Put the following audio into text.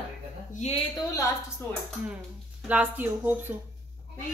ये तो last snow है। लास्ट ही हो, होप सो।